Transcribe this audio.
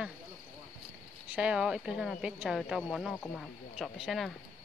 Saib os, ib pliag zog no peb tsaws rau mov noj kuv mam tsom peb saib na.